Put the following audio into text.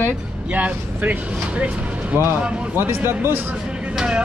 Right? Yeah, fresh, fresh. Wow. What is that, boss?